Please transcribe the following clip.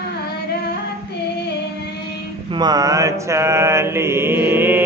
रहते हैं। मछली।